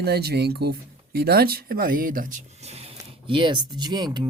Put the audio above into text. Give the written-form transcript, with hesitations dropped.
Dźwięków. Widać? Chyba widać. Jest dźwięk.